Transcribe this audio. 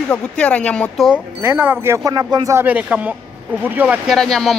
Kwiga guteranya moto, nayo nababwiye ko nabwo nzabereka uburyo bateranyamo.